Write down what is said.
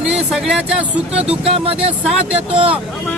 आणि सगळ्याच्या सुख दुःखामध्ये साथ देतो.